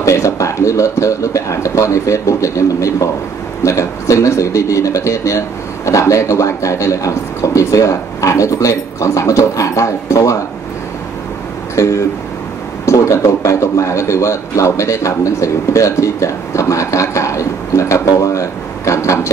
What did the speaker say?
เปะสปะหรือเลอะเทอะหรือไปอ่านเฉพาะใน Facebook อย่างนี้มันไม่พอนะครับ ซึ่งหนังสือดีๆในประเทศนี้อันดับแรกก็วางใจได้เลยเอาของผีเสื้ออ่านได้ทุกเล่มของสามัญชนอ่านได้ เพราะว่า คือ พูดกันตรงไปตรงมาก็คือว่าเราไม่ได้ทำหนังสือเพื่อที่จะทำมาค้าขายนะครับ เพราะว่าการทำ